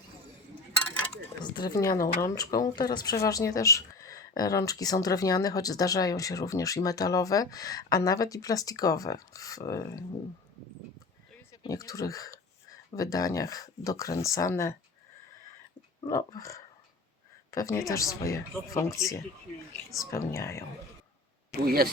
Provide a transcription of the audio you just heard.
Z drewnianą rączką. Teraz przeważnie też rączki są drewniane, choć zdarzają się również i metalowe, a nawet i plastikowe w niektórych wydaniach dokręcane. No, pewnie też swoje funkcje spełniają. Tu jest.